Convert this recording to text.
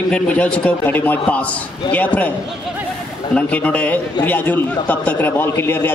बुझाव चुका अड़ी मौज पास गैप रे हालांकि नोडे रियाजुल तब तक रे बॉल क्लियर।